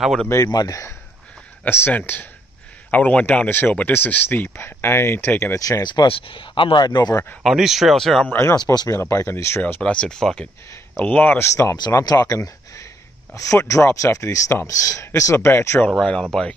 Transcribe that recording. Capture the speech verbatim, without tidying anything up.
I would have made my ascent. I would have went down this hill, but this is steep. I ain't taking a chance. Plus, I'm riding over on these trails here. I'm, you're not supposed to be on a bike on these trails, but I said, fuck it. A lot of stumps, and I'm talking foot drops after these stumps. This is a bad trail to ride on a bike.